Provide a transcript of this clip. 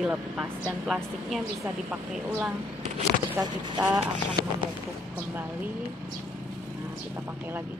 Dilepas dan plastiknya bisa dipakai ulang ketika kita akan memupuk kembali. Nah, kita pakai lagi.